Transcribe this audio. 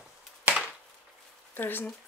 There's